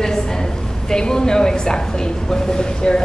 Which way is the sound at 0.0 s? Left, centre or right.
Centre.